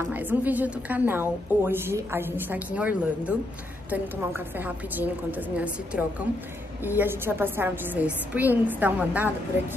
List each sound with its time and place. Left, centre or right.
0.0 s a woman's voice: centre